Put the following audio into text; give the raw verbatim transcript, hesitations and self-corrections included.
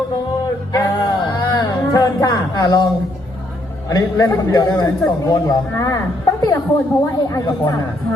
เออเชิญค่ะ อ่ะลอง อันนี้เล่นคนเดียวได้ไหมสองคนเหรอ อ่าต้องทีละคนเพราะว่า เอ ไอ ทีละคนอ่ะ เขาจับ